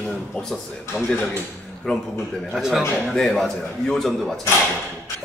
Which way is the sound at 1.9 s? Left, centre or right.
Centre.